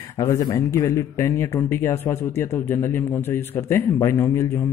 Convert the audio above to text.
अगर जब एन की वैल्यू 10 या 20 के आसपास होती है तो जनरली हम कौन सा यूज़ करते हैं, बाइनोमियल जो हम।